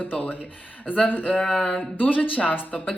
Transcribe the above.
Дуже часто.